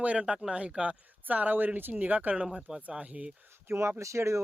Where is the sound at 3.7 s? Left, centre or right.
Right.